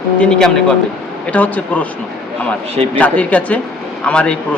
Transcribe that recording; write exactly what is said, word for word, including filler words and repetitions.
তিনি কেমনে করবে? এটা হচ্ছে প্রশ্ন আমার সেই জাতির কাছে, আমার এই প্রশ্ন।